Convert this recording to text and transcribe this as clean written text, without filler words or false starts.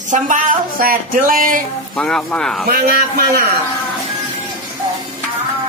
Sempal sedele Mangap mangap. Mangap mangap.